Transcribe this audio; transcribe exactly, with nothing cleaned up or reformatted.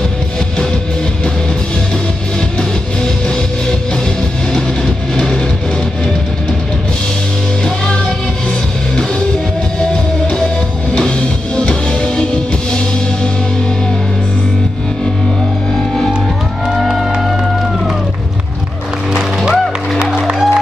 How is the